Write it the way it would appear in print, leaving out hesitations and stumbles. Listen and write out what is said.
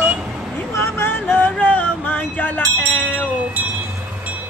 Ìwọ máa lọ rẹ o, máa ń jálá ẹ o.